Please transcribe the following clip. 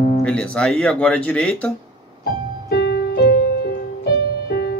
Beleza, aí agora a direita.